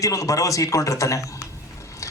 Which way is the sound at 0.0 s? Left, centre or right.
Left.